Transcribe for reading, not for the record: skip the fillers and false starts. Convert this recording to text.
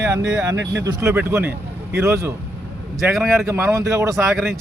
అన్నింటినీ దృష్టిలో పెట్టుకొని ఈరోజు జగన్ గారికి మనవంతుగా కూడా సహకరించి.